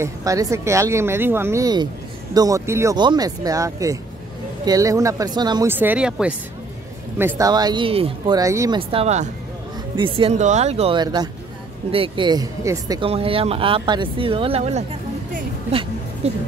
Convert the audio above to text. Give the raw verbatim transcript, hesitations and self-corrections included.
Parece que alguien me dijo a mí, don Otilio Gómez, ¿verdad? Que, que él es una persona muy seria, pues me estaba allí, por ahí me estaba diciendo algo, ¿verdad? De que, este, ¿cómo se llama? Ha aparecido. Hola, hola.